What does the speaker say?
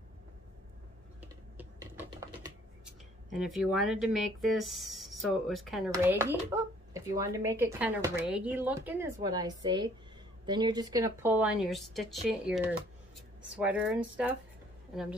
And if you wanted to make this so it was kind of raggy, oh, if you wanted to make it kind of raggy looking is what I say, then you're just going to pull on your stitching, your sweater and stuff. And I'm just